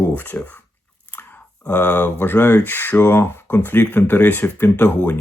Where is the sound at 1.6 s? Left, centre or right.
Left.